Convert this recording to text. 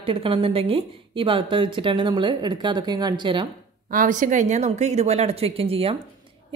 എടുക്കണമെന്നുണ്ടെങ്കിൽ ഈ ഭാഗത്ത് വെച്ചിട്ടാണ് നമ്മൾ എടുക്കുക. അതൊക്കെ ഞാൻ കാണിച്ചു തരാം. ആവശ്യം കഴിഞ്ഞാൽ നമുക്ക് ഇതുപോലെ അടച്ചു വയ്ക്കുകയും ചെയ്യാം.